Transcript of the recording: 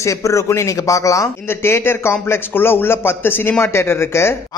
எப்படி இருக்கும்னு இன்னைக்கு பார்க்கலாம். இந்த தியேட்டர் காம்ப்ளெக்ஸ்க்குள்ள உள்ள 10 சினிமா தியேட்டர் இருக்கு.